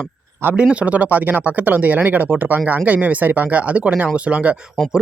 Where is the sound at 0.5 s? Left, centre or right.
Right.